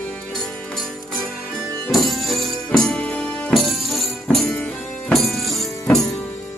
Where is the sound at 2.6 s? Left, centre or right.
Centre.